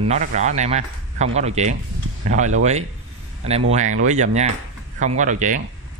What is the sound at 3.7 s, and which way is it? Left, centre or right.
Speech, centre.